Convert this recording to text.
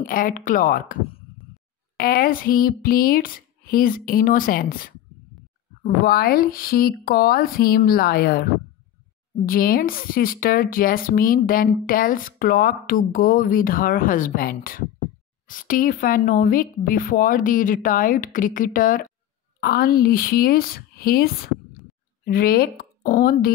At Clark as he pleads his innocence, while she calls him liar. Jane's sister Jasmine then tells Clark to go with her husband Stefanovic before the retired cricketer unleashes his rake on the